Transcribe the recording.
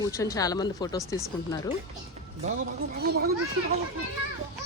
కూర్చొని చాలా మంది ఫొటోస్ తీసుకుంటున్నారు.